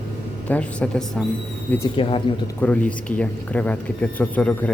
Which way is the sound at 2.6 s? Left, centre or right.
Centre.